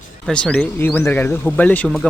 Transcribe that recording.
Friends ನೋಡಿ, ಈಗ ಬಂದಿರೋ ಗಾಡಿ ಹುಬ್ಬಳ್ಳಿ ಶಿವಮೊಗ್ಗ.